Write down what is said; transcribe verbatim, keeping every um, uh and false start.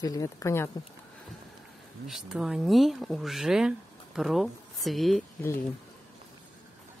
Это понятно, что они уже процвели.